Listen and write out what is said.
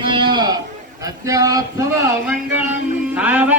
సత్యాత్సవ మంగళం.